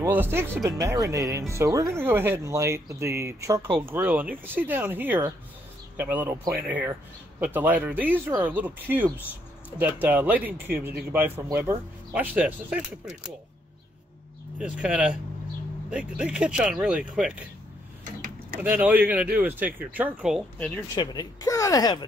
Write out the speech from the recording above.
Well, the steaks have been marinating, so we're going to go ahead and light the charcoal grill. And you can see down here, got my little pointer here with the lighter. These are our little cubes, that lighting cubes that you can buy from Weber. Watch this. It's actually pretty cool. Just kind of, they catch on really quick. And then all you're going to do is take your charcoal and your chimney. Gotta have a